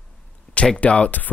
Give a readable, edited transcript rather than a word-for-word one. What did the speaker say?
Checked out.